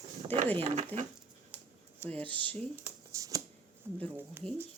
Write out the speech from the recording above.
Три варіанти. Перший, другий.